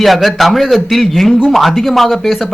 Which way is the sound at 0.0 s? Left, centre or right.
Centre.